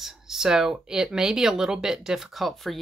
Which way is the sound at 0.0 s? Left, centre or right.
Centre.